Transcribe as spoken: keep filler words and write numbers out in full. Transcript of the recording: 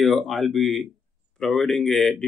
I'll be providing a